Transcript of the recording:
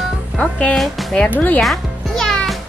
Oke, bayar dulu ya. Iya.